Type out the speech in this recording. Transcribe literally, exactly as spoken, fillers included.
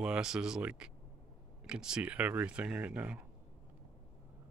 Glasses, like, I can see everything right now.